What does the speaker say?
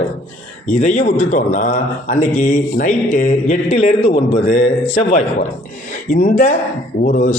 இதையும் விட்டுட்டோம்னா அன்னைக்கு நைட்டு 8லேருந்து 9 செவ்வாய் ஹோரை. இந்த ஒரு